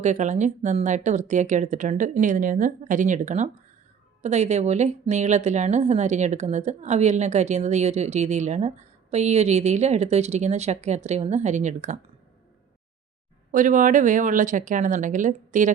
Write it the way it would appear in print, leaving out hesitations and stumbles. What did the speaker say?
ഒക്കെ കളഞ്ഞ് നന്നായിട്ട് വൃത്തിയാക്കി എടുത്തിട്ടുണ്ട്. ഇനി ഇതിനെ ഒന്ന് അരിഞ്ഞെടുക്കണം. അപ്പോൾ ഇതേപോലെ നീളത്തിലാണ് അരിഞ്ഞെടുക്കുന്നത്. അവിയലിനൊക്കെ അരിയുന്നത് ഈ ഒരു രീതിയിലാണ്. അപ്പോൾ ഈ ഒരു രീതിയിൽ എടുത്തു വെച്ചിരിക്കുന്ന ചക്ക അത്രയും ഒന്ന് അരിഞ്ഞെടുക്കാം. ഒരുപാട് വേവുള്ള ചക്കയാണെന്നുണ്ടെങ്കിൽ തീരെ